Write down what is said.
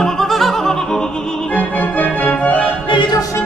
你就是。